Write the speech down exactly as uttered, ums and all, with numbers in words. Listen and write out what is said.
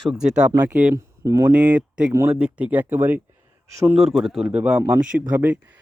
যেটা আপনাকে মনে থেকে মনের দিক থেকে একেবারে সুন্দর করে তুলবে বা মানসিকভাবে।